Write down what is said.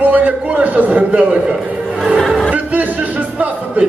Волиня Куриша з Генделика. 2016.